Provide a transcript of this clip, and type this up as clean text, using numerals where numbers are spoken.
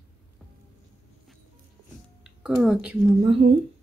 Coloque uma marrom.